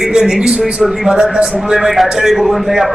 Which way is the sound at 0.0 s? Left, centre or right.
Centre.